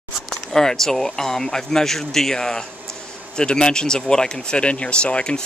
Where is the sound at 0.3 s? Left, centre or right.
Centre.